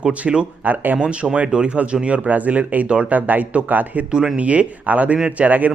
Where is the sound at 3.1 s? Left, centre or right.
Right.